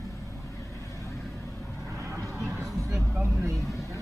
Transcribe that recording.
हम भी किसी से कम नहीं।